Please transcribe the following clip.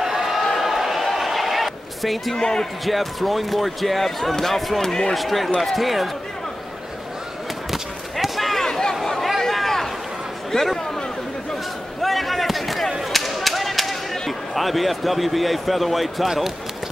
Feinting more with the jab, throwing more jabs, and now throwing more straight left hands. Better. IBF WBA featherweight title.